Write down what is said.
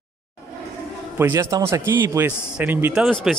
Pues ya estamos aquí y pues el invitado especial.